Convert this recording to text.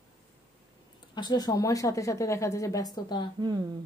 আসলে সময়ের সাথে সাথে দেখা যায় যে ব্যস্ততা।